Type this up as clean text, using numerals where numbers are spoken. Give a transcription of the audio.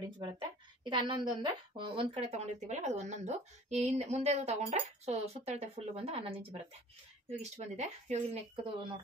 Inch ಬರುತ್ತೆ. ಇದು 11 ಅಂದರೆ ಒಂದು ಕಡೆ ತೊಗೊಂಡಿರ್ತೀವಲ್ಲ ಅದು 11, ಈ ಹಿಂದೆ ಮುಂದೆ ತೊಗೊಂಡ್ರೆ ಸೊ ಸುತ್ತಳತೆ ಫುಲ್ಲು ಬಂದು 11 ಇಂಚ್ ಬರುತ್ತೆ. ಇವಾಗ ಇಷ್ಟು ಬಂದಿದೆ. ಇವಾಗ ಇಲ್ಲಿ ನೆಕ್ಕದು.